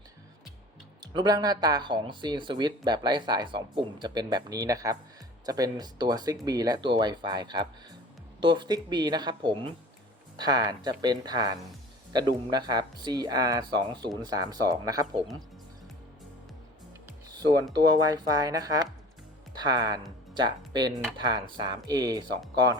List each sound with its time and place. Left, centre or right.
1.0 s speech: centre
17.9 s speech: centre